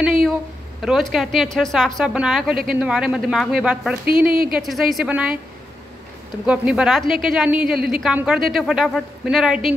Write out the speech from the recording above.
नहीं हो। रोज़ कहते हैं अक्षर साफ साफ बनाया करो, लेकिन तुम्हारे दिमाग में बात पड़ती ही नहीं है कि अक्षर सही से बनाएं। तुमको अपनी बारात लेके जानी है, जल्दी जल्दी काम कर देते हो फटाफट बिना राइटिंग।